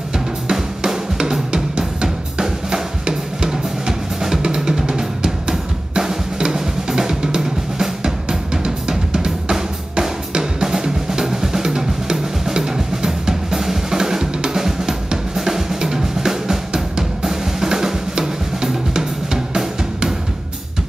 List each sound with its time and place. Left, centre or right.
0.5 s drum: centre